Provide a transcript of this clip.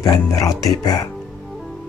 رطبا.